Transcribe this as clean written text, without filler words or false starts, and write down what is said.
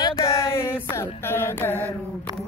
गए सतगुरु।